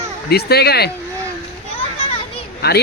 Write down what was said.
दिसतंय काय? अरे.